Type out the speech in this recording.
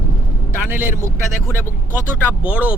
টানেলের মুখটা দেখুন এবং কতটা বড়।